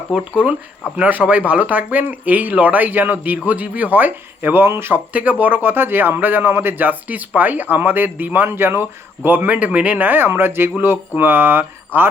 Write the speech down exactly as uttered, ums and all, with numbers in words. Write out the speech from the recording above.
Support করুন। আপনারা সবাই ভালো থাকবেন। এই লড়াই যেন দীর্ঘজীবী হয় এবং সবথেকে বড় কথা যে আমরা যেন আমাদের জাস্টিস পাই, আমাদের ডিমান্ড যেন গভর্নমেন্ট মেনে নেয়। আমরা যেগুলো আর।